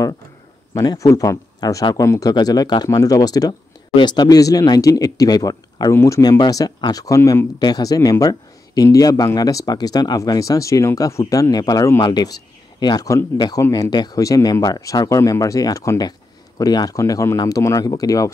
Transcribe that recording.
মানে ফুল ফৰ্ম। আৰু চাৰ্কৰ মুখ্য কাৰ্যালয় কাঠমাণ্ডুত অৱস্থিত আৰু এষ্টাব্লিছ হৈছিলে 1985ত। আৰু মুঠ মেম্বাৰ আছে আঠখন দেশ আছে মেম্বাৰ: ইণ্ডিয়া, বাংলাদেশ, পাকিস্তান, আফগানিস্তান, শ্ৰীলংকা, ভূটান, নেপাল আৰু মালদ্বীপছ। এই আঠখন দেশৰ দেশ হৈছে মেম্বাৰ, চাৰ্কৰ মেম্বাৰ হৈছে এই আঠখন দেশ। গতিকে আঠখন দেশৰ নামটো মনত ৰাখিব, কেতিয়াবা।